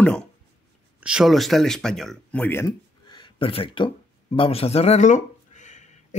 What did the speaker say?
Solo está el español. Muy bien, perfecto. Vamos a cerrarlo.